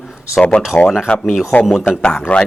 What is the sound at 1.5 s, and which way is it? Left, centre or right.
Speech, left.